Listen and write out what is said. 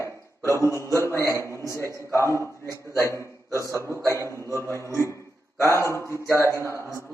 प्रभू मंगलमय आहे. मनुष्याची कामवृत्ती नष्ट झाली तर सर्व काही मंगलमय होईल. कामवृत्तीच्या अधीन नसतो.